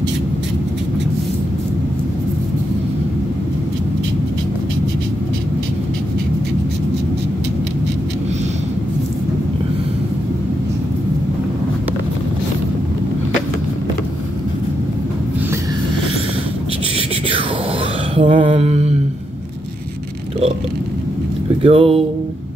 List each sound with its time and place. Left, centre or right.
18.1 s mantra: centre
21.6 s music: centre